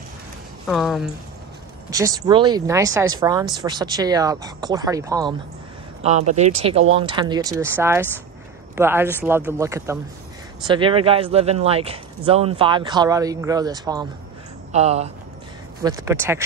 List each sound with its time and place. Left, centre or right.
0.7 s speech: centre
2.0 s speech: centre
6.0 s speech: right
15.8 s speech: centre